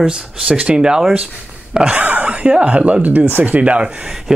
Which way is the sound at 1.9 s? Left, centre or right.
Right.